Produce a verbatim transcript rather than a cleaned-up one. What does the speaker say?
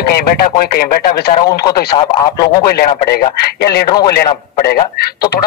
कहीं बैठा, कोई कहीं बैठा बेचारा, उनको तो हिसाब आप लोगों को ही लेना पड़ेगा या लीडरों को लेना पड़ेगा। तो थोड़ा।